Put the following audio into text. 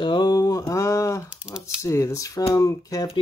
So, let's see. This is from Cavnue